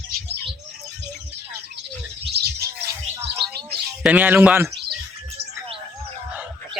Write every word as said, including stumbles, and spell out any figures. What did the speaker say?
เป็นไงลุงบอล?